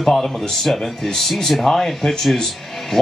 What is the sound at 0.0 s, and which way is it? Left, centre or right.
A man's voice, centre.